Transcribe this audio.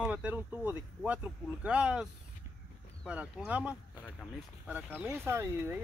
A meter un tubo de 4 pulgadas para, ¿cómo se llama? Para camisa. Para camisa, y de ahí.